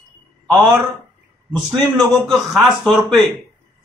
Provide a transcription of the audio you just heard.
और मुस्लिम लोगों को खास तौर पे।